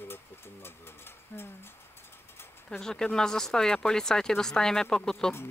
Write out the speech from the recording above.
Takže keď nás zastavia policajti, dostaneme pokutu.